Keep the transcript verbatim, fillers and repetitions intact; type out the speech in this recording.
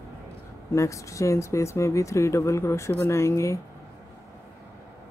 Next chain space में भी three double crochet बनाएंगे।